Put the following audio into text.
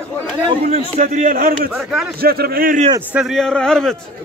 وقول لهم 6 ريال هربت، جات 40 ريال، 6 ريال راه هربت.